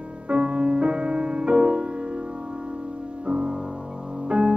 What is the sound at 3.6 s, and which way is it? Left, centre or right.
Music, right.